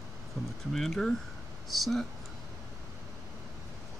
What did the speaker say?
From the Commander set.